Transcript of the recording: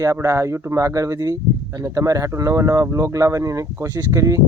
આપણે આ યુટ્યુબમાં આગળ વધવી અને તમારે હાટું નવા નવા બ્લોગ લાવવાની કોશિશ કરવી.